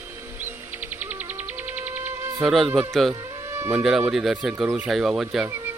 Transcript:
सर्वच भक्त मंदिरामध्ये दर्शन करून साईबाबांच्या.